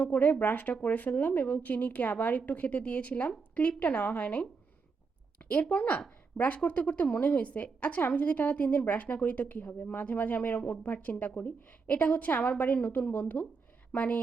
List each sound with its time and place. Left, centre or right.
0.0 s a woman's voice: left